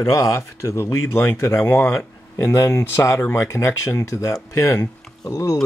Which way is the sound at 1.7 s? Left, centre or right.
Left.